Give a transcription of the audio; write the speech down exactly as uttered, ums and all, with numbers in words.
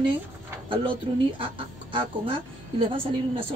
Al otro unir A, A, A con A y les va a salir una sola.